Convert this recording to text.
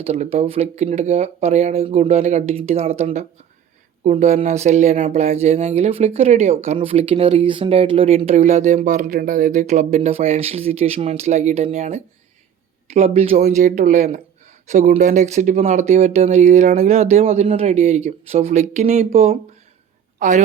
ഇപ്പോൾ ഫ്ലിക്കിന്റെ അടുക്ക പറയുകയാണെങ്കിൽ ഗുണ്ടുവാന്റെ കണ്ടിന്യൂറ്റി നടത്തണ്ട, ഗുണ്ടുവാനെ സെല് ചെയ്യാനാണ് പ്ലാൻ ചെയ്യുന്നതെങ്കിൽ ഫ്ലിക്ക് റെഡിയാവും. കാരണം ഫ്ലിക്കിന്റെ റീസെന്റ് ആയിട്ടുള്ള ഒരു ഇന്റർവ്യൂവിൽ അദ്ദേഹം പറഞ്ഞിട്ടുണ്ട്, അതായത് ക്ലബിന്റെ ഫൈനാൻഷ്യൽ സിറ്റുവേഷൻ മനസ്സിലാക്കിയിട്ട് തന്നെയാണ് ക്ലബിൽ ജോയിൻ ചെയ്തിട്ടുള്ളതെന്ന്. സോ ഗുണ്ടുവാന്റെ എക്സിറ്റ് ഇപ്പോൾ നടത്തിയേ പറ്റുന്ന രീതിയിലാണെങ്കിൽ അദ്ദേഹം അതിന് റെഡിയായിരിക്കും. സോ ഫ്ലിക്കിന് ഇപ്പോൾ ആരും